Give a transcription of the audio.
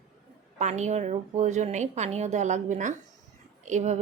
পানির প্রয়োজন নেই, পানিও দেওয়া লাগবে না। এভাবে।